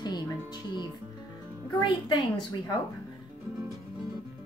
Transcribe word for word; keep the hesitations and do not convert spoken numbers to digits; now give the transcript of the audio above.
Team and achieve great things, we hope.